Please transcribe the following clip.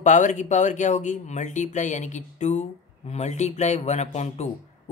Power की power क्या होगी, मल्टीप्लाई, यानी कि 2 मल्टीप्लाई 1/2।